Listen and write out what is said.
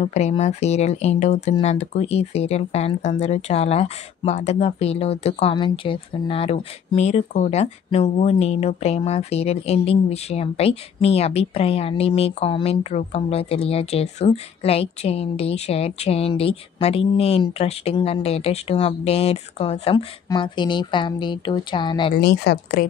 ప్రేమ serial end అవుతున్నందుకు ఈ serial fans అందరూ చాలా బాధగా ఫీల్ అవుతూ కామెంట్ చేస్తున్నారు. మీరు కూడా నువ్వు నేను ప్రేమ సీరియల్ ఎండింగ్ విషయంపై మీ అభిప్రాయాన్ని మీ కామెంట్ రూపంలో తెలియజేస్తూ లైక్ చేయండి, షేర్ చేయండి. మరిన్ని interesting and latest updates కోసం మా సినీ ఫ్యామిలీ 2 ఛానల్ని సబ్స్క్రైబ్.